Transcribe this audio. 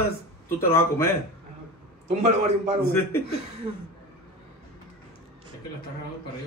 Tú te lo vas a comer. Túmbalo, Mario, un paro, güey. Es que la está agarrando para arriba.